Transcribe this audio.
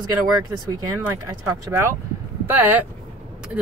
Was gonna work this weekend like I talked about, but